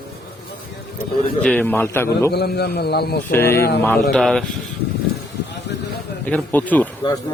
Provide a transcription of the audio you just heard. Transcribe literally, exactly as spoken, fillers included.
যে মালটাগুলো, সেই মালটার এখানে প্রচুর।